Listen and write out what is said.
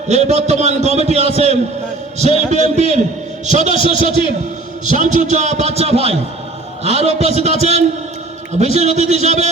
এই বর্তমান কমিটি আছেন সেই বিএনপির সদস্য সচিব শামসুজ্জোহা বাদশা ভাই। আর উপস্থিত আছেন বিশেষ অতিথি হিসাবে।